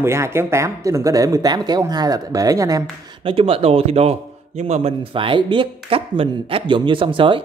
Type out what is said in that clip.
12 kéo 8 chứ đừng có để 18 kéo con 2 là bể nha anh em. Nói chung là đồ thì đồ, nhưng mà mình phải biết cách mình áp dụng như song sới.